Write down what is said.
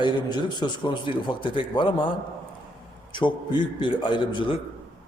Ayrımcılık söz konusu değil. Ufak tefek var ama çok büyük bir ayrımcılık.